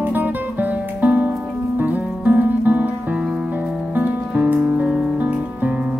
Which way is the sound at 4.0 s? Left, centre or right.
Right.